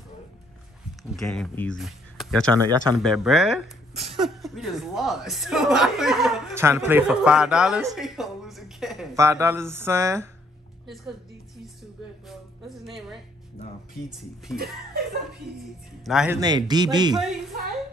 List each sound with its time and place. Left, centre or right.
1.1 s speech: centre
2.5 s a man's voice: centre
3.0 s speech: centre
3.9 s a sound: centre
4.2 s speech: centre
12.3 s speech: centre
16.0 s a man's voice: centre